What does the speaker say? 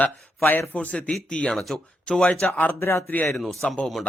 Fire force എത്തി തീയണച്ചു. ചൊവ്വാഴ്ച അർദ്ധരാത്രിയായിരുന്നു സംഭവമുണ്ടായത്.